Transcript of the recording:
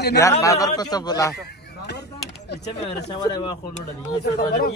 यार बाबर को तो बुला।